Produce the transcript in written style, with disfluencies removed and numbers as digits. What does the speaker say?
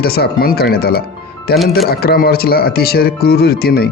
तसा अपमान करण्यात आला. त्यानंतर 11 मार्चला अतिशय क्रूर रीतीने.